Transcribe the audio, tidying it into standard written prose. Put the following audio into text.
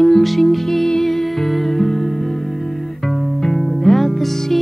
Here without the sea.